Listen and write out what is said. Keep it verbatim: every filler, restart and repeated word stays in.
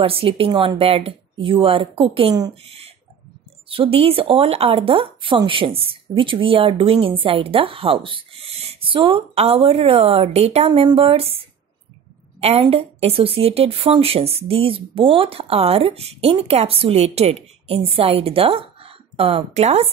Are sleeping on bed, you are cooking. So these all are the functions which we are doing inside the house. So our uh, data members and associated functions, these both are encapsulated inside the uh, class.